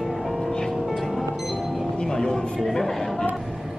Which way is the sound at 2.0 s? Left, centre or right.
Centre.